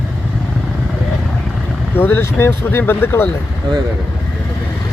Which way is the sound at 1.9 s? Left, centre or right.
Left.